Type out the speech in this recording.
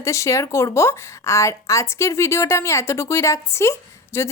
Share করব। আর আজকের ভিডিওটা আমি এতটুকুই রাখছি। যদি